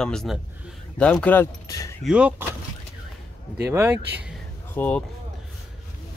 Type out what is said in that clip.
Домкрат yo'q. Demak, xo'p.